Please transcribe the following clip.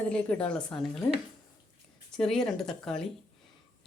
അതിലേക്ക് ഇടാനുള്ള സാധനങ്ങൾ: ചെറിയ 2 തക്കാളി,